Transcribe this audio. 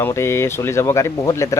মোটামুটি চলি যাব। গাড়ী বহুত লেতেৰা।